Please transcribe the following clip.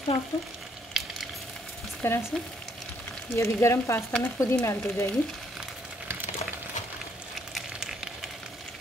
तो आपको इस तरह से ये अभी गर्म पास्ता में खुद ही मेल्ट हो जाएगी।